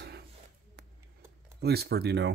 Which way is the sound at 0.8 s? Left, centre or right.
Right.